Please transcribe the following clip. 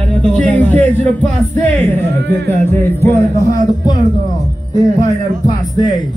キングケージの birthday。ボールのハードボイルドの final birthday。